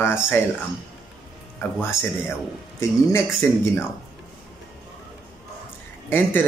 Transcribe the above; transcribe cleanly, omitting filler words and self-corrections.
Sahel am ak waa CEDEAO, te ñi nekk seen ginnaaw intérêt.